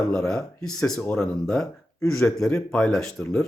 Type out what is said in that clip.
Hissesi oranında ücretleri paylaştırılır.